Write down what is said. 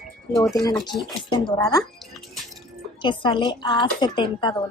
Luego tienen aquí esta en dorada, que sale a $70.